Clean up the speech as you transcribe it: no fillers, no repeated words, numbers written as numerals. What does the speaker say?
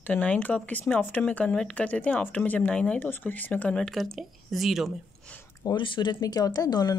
तो 9 को आप किस में आफ्टर में कन्वर्ट कर देते हैं, आफ्टर में जब 9 आए तो उसको किस में कन्वर्ट करते हैं, 0 में। और उस सूरत में क्या होता है, दोनों।